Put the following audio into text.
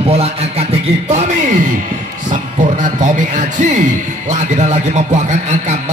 Bola angkat tinggi Tommy, sempurna Tommy Aji lagi dan lagi membuahkan angka.